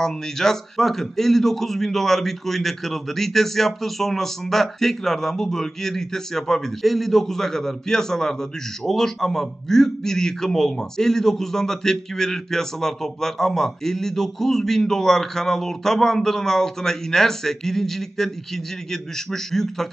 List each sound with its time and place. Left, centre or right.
0.0 s a man's voice: centre